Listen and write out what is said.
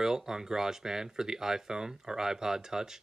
On GarageBand for the iPhone or iPod Touch.